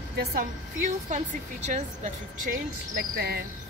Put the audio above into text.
There's some few fancy features that we've changed, like the